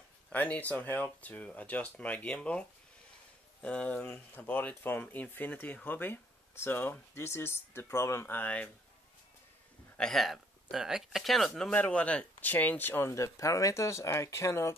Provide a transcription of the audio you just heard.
I need some help to adjust my gimbal. I bought it from InfinityHobby. So this is the problem I have. I cannot, no matter what I change on the parameters, I cannot